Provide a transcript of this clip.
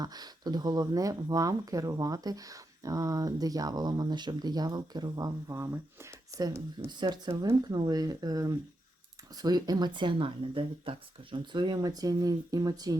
Тут головне вам керувати дияволом, а не щоб диявол керував вами. Серце вимкнули, своє емоціональне, навіть так скажу, свою емоційні.